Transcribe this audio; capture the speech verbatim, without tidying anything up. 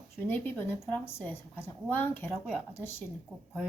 주네비브는 프랑스에서 가장 우아한 개라고요. 아저씨는 꼭 벌.